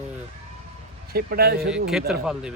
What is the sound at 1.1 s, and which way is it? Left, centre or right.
Speech, right.